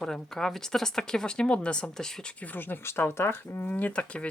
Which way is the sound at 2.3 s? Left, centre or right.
Left.